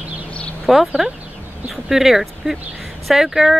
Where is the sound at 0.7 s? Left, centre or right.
Centre.